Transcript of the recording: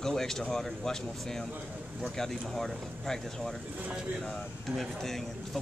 Go extra harder, watch more film, work out even harder, practice harder, and do everything and focus.